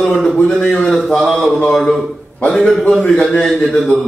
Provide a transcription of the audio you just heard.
వంటి పూజనీయమైన స్థానాల్లో ఉన్నవాళ్ళు పని కట్టుకొని మీకు అన్యాయం చేయడం జరుగుతుంది.